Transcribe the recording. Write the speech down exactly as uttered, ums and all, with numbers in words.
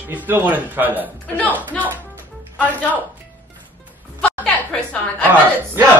You still wanted to try that. No, no, I don't. Fuck that croissant. I bet it's yeah.